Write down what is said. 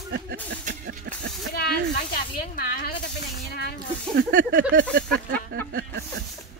เวลาหลังจากเลี้ยงหมานะคะก็จะเป็นอย่างนี้นะคะทุกคน